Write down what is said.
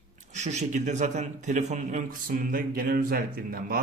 Şu şekilde zaten telefonun ön kısmında genel özelliklerinden.